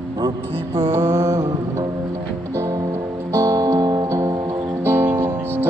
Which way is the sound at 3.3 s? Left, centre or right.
Right.